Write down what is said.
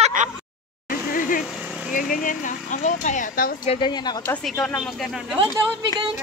Gaganyan na. Ako kaya, tapos gaganyan ako. Tapos ikaw na magano na. Diba dapat may ganun?